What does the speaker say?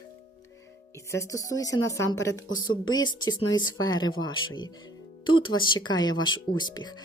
І це стосується насамперед особистісної сфери вашої. Тут вас чекає ваш успіх.